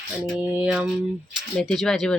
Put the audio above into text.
आणि मेथीची भाजी.